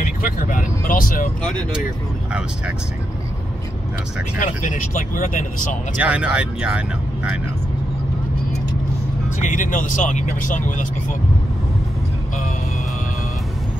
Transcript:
Be quicker about it, but also. I didn't know you were filming. I was texting. We kind of finished. Like, we were at the end of the song. That's yeah, I know. I know. It's okay. You didn't know the song. You've never sung it with us before.